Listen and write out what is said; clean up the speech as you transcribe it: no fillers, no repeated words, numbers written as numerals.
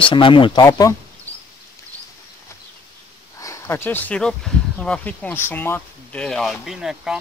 Mai multă apă. Acest sirop va fi consumat de albine cam